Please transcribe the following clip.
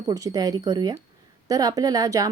पुढची तयारी करूया. तर आपल्याला ज्या